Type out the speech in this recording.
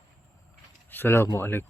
Assalamualaikum.